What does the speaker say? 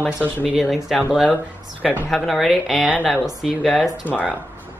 My social media links down below. Subscribe if you haven't already, and I will see you guys tomorrow.